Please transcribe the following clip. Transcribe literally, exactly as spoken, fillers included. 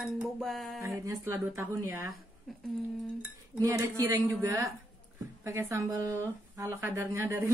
Boba. Akhirnya setelah dua tahun ya. Mm-mm. Ini ada cireng juga, pakai sambal ala kadarnya dari.